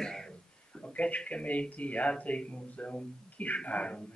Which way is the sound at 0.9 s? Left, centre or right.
Left.